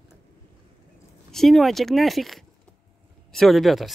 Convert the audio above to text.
Сыночек, нафиг. Все, ребята.